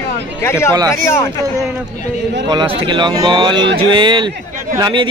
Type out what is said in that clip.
পলাশ, পলাশ থেকে long ball, Jewel নামিয়ে।